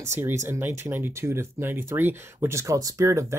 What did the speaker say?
Series in 1992 to 93, which is called Spirit of